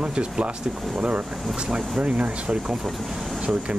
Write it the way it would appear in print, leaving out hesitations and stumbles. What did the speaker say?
Know if it's plastic or whatever. It looks like very nice, very comfortable. So it can